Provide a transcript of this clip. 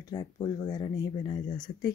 Track पुल वगैरह नहीं बनाए जा सकते।